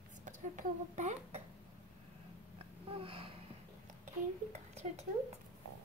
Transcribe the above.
Let's put our pillow back. Okay, we got her tooth.